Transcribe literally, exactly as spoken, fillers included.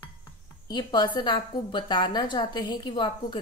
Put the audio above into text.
ये पर्सन आपको बताना चाहते हैं कि वो आपको।